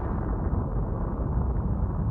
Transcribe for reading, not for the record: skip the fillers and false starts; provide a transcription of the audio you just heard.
(no speech)